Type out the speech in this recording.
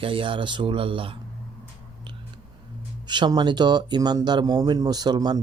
ইয়া রাসূলুল্লাহ। সম্মানিত ইমানদার মুমিন মুসলমান।